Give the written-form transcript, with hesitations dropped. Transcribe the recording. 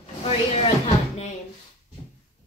Or your account name.